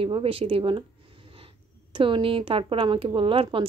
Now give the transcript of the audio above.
দিব, বেশি দিব না। তো উনি তারপর আমাকে বললো আর 50।